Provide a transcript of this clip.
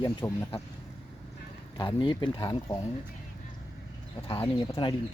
ยี่ยมชมนะครับ ฐานนี้เป็นฐานของ สถานีพัฒนาดิน